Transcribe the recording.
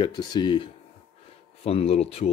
Get to see fun little tool.